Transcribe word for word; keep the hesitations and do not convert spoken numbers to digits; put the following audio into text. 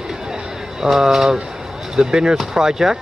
Uh, the Binners Project.